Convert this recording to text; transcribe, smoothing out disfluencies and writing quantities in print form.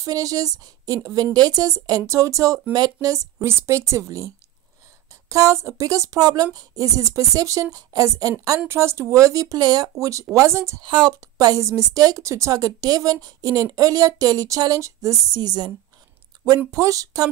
Finishes in Vendettas and Total Madness, respectively. Kyle's biggest problem is his perception as an untrustworthy player, which wasn't helped by his mistake to target Devon in an earlier daily challenge this season. When push comes